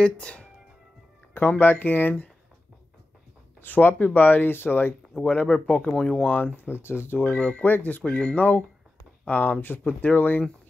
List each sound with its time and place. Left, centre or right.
0.0 s speech: left
1.3 s speech: left
3.6 s speech: left
5.2 s speech: left
5.5 s speech: centre
6.2 s speech: left
6.7 s speech: left
7.2 s speech: centre
7.6 s speech: left
8.0 s speech: centre
8.4 s speech: left